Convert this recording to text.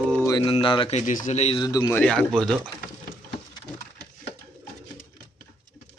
ಇನ್ನೊಂದು 4-5 ದಿವಸದಲ್ಲಿ ಇದ್ರದ್ದು ಮರಿ ಆಗ್ಬೋದು.